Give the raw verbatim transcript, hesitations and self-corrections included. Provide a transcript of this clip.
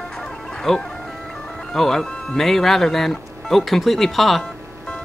Oh. Oh, I may rather than... Oh, completely paw.